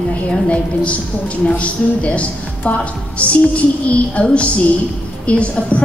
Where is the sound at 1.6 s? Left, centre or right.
Left.